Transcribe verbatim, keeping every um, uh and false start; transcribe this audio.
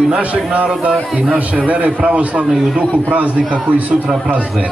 I našeg naroda i naše vere pravoslavne i u duhu praznika koji sutra praznujemo.